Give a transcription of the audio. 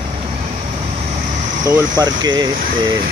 Todo el parque.